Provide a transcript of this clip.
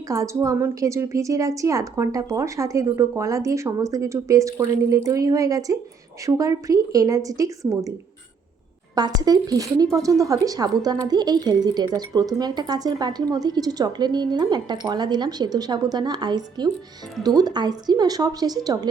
কাজু, আমন্ড, খেজুর ভিজিয়ে রাখছি। আধ ঘন্টা পর সাথে দুটো কলা দিয়ে সমস্ত কিছু পেস্ট করে নিলে তৈরি হয়ে গেছে sugar free energetic smoothie. বাচ্চাদের ভীষণই পছন্দ হবে সাবুদানা দিয়ে এই হেলদি ডেজার্ট। প্রথমে একটা কাঁচের বাটির মধ্যে কিছু চকলেট নিয়ে নিলাম, একটা কলা দিলাম, সেদ্ধ সাবুদানা, আইস কিউব, দুধ, আইসক্রিম আর সব শেষে চকলেট।